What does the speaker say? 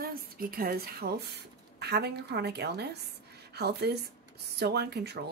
Because health, having a chronic illness, health is so uncontrollable.